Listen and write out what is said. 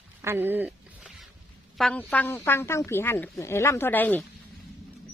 อัน ฟังทั้งผีหันลำเท่าใดนี่